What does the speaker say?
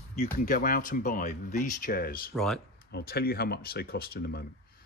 You can go out and buy these chairs. Right. I'll tell you how much they cost in a moment.